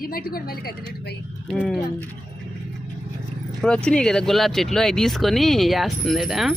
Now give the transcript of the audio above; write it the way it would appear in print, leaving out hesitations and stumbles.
ఈ మట్టి కూడా మళ్ళీ కదిలినట్టు పోయి. ఇప్పుడు వచ్చినాయి కదా గులాబీ చెట్లు, అవి తీసుకొని వేస్తుంది.